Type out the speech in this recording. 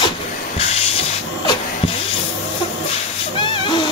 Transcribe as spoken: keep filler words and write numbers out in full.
(no speech)